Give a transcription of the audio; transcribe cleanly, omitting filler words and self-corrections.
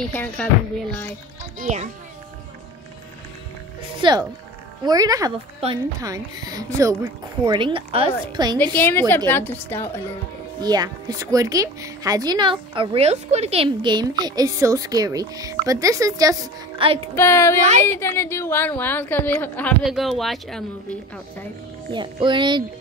Can't come in real life. Yeah. So, we're gonna have a fun time. So, recording us playing the game is about to start a little bit. Yeah, the Squid Game, as you know, a real Squid Game game is so scary. But this is just like... But we're only gonna do one round because we have to go watch a movie outside. Yeah, we're gonna.